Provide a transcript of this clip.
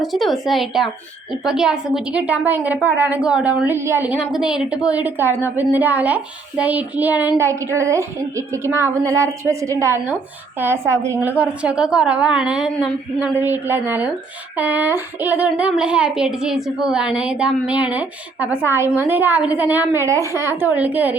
കുറച്ച് ദിവസമായിട്ടാണ്. ഇപ്പോൾ ഗ്യാസും കുറ്റി കിട്ടാൻ ഭയങ്കര പാടാണ്. ഗോഡൗണിലില്ല, അല്ലെങ്കിൽ നമുക്ക് നേരിട്ട് പോയി എടുക്കാമായിരുന്നു. അപ്പോൾ ഇന്ന് രാവിലെ ഇതാ ഇഡ്ഡലിയാണ് ഉണ്ടാക്കിയിട്ടുള്ളത്. ഇഡ്ഡലിക്ക് മാവ് ഇന്നലെ അരച്ച് വെച്ചിട്ടുണ്ടായിരുന്നു. സൗകര്യങ്ങൾ കുറച്ചൊക്കെ കുറവാണ് നമ്മുടെ വീട്ടിലെന്നാലും ഉള്ളത് കൊണ്ട് നമ്മൾ ഹാപ്പിയായിട്ട് ജീവിച്ച് പോവുകയാണ്. ഇത് അമ്മയാണ്. അപ്പോൾ സായിമോൻ രാവിലെ തന്നെ അമ്മയുടെ തോളിൽ കയറി.